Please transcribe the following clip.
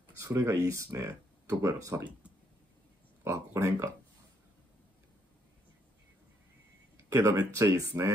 それがいいっすね。どこやろ、サビ。あ、ここら辺か。けどめっちゃいいっすね。